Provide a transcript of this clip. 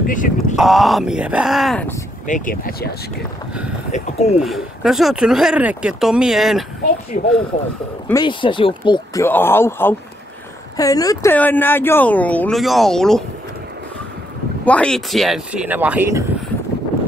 Kysymyksiä. Aa, mie väänsin. Meikä väänsi äsken. Eikö kuuluu? No se oot syönyt hernekeittoa mie en. Oksi hou hou hou. Missä siu pukki on? Au, au. Hei, nyt ei ole enää joulu, joulu. Vahitsien siinä vahin.